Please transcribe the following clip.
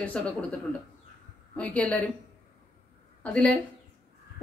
അവിടെ കൊടുത്തിട്ടുണ്ട്. നോക്കിയാൽ എല്ലാവരും അതിൽ.